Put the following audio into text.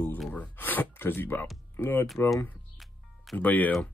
Over. Cause he about nuts, bro. But yeah.